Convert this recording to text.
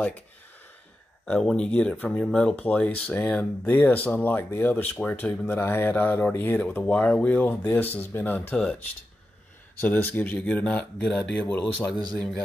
Like when you get it from your metal place. And this, unlike the other square tubing that I had, I had already hit it with a wire wheel. This has been untouched. So this gives you a good idea of what it looks like. This has even got